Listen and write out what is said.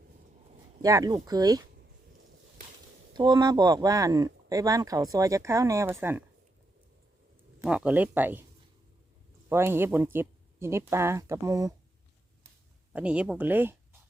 ญาติลูกเขย โทรมาบอกว่าไปบ้านเขาซอยจะข้าวแน่ว่าสั่น เงาะก็เลยไป ปล่อยให้ยายบุญเก็บอยู่ในป่ากับหมู วันนี้ยายบุญก็เลย